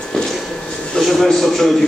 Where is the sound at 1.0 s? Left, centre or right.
Centre.